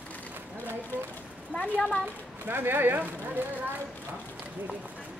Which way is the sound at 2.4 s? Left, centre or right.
Right.